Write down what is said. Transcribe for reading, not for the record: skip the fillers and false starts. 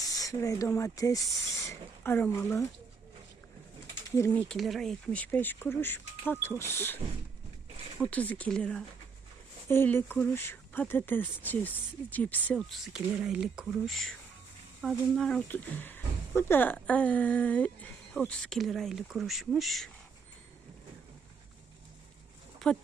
Ve domates aromalı 22 lira 75 kuruş. Patos 32 lira 50 kuruş. Patates cipsi 32 lira 50 kuruş. Bunlar bu da 32 lira 50 kuruşmuş.